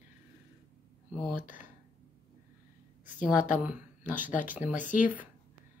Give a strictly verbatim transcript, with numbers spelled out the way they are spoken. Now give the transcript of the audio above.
Вот. Сняла там наш дачный массив.